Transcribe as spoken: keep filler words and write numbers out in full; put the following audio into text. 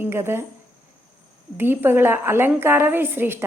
ಹಿಂಗದ ದೀಪಗಳ ಅಲಂಕಾರವೇ ಶ್ರೇಷ್ಠ.